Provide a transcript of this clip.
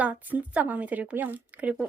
진짜 마음에 들고요. 그리고.